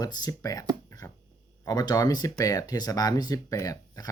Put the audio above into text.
ด18นะครับอบจมี 18 เทศบาลมี 18นะครั